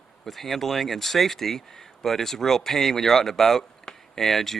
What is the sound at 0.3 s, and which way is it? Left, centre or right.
Speech, centre.